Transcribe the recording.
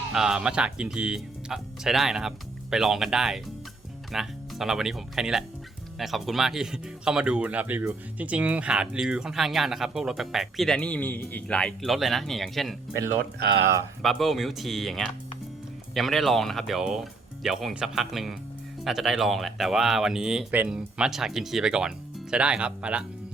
มัทฉะ green tea อ่ะใช้ได้นะครับ ไปลองกันได้ นะสำหรับวันนี้ผมแค่นี้แหละ นะขอบคุณมากที่ เข้ามาดูนะครับรีวิว จริง ๆ หารีวิวค่อนข้างยากนะครับ พวกรสแปลกๆ พี่แดนนี่มีอีกหลายรสเลยนะนี่อย่างเช่นเป็นรสbubble milk tea อย่างเงี้ย ยังไม่ได้ลองนะครับ เดี๋ยวคงอีกสักพักหนึ่งน่าจะได้ลองแหละ แต่ว่าวันนี้เป็นมัทฉะ green tea ไปก่อนใช้ได้ครับไปละ